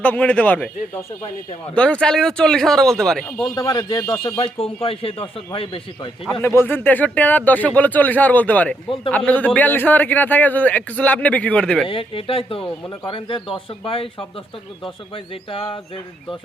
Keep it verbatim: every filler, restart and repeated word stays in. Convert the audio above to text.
দাম করে নিতে পারবে। যে দর্শক ভাই নিতে পারবে। দর্শক চাইলে কিন্তু চল্লিশ হাজার বলতে পারে। বলতে পারে, যে দর্শক ভাই কম কয় সেই দর্শক ভাই বেশি কয়, ঠিক আছে? আপনি বলছেন তেষট্টি হাজার, দর্শক বলে চল্লিশ হাজার বলতে পারে। আপনি বলতে পারলে বলবে। যদি বিয়াল্লিশ হাজার কিনা থাকে, যদি কিছু লাভ নিয়ে বিক্রি করে দেবেন। এ- এটাই তো মনে করেন যে দর্শক ভাই সব দর্শক দর্শক ভাই যেটা যে দর্শক।